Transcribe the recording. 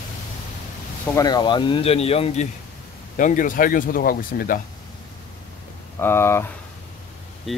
송간이가 완전히 연기로 살균 소독하고 있습니다. 이